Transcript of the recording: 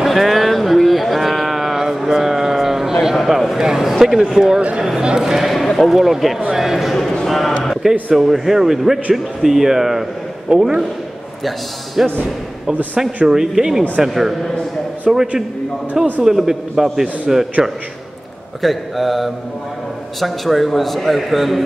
And we have, well, taken the tour of Warlord Games. Okay, so we're here with Richard, the owner. Yes. Yes, of the Sanctuary Gaming Center. So Richard, tell us a little bit about this church. Okay, Sanctuary was opened.